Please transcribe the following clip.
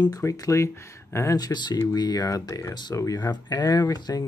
Quickly, and you see we are there. So you have everything.